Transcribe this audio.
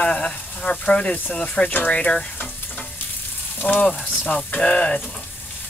Our produce in the refrigerator. Oh, that smells good.